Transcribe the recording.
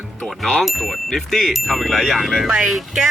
ตรวจน้อง ตรวจนิฟตี้ทำอีกหลายอย่างเลย ไปแก้